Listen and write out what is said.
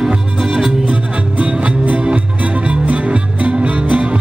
(no speech)